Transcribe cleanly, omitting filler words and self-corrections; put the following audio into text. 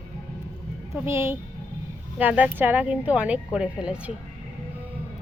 তুমি এই গাঁদার চারা কিন্তু অনেক করে ফেলেছি।